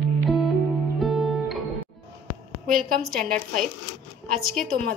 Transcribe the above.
Welcome standard 5। আজকে তোমাদের।